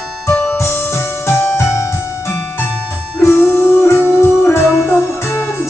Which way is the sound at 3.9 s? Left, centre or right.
Left.